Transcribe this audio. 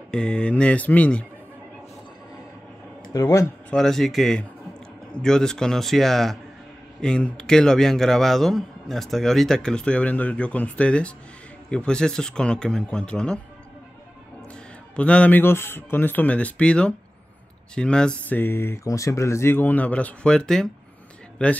NES Mini. Pero bueno, ahora sí que yo desconocía en qué lo habían grabado hasta que ahorita que lo estoy abriendo yo con ustedes. Y pues esto es con lo que me encuentro, ¿no? Pues nada, amigos, con esto me despido. Sin más, como siempre les digo, un abrazo fuerte. Gracias.